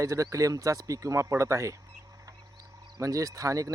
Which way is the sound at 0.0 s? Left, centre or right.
Right.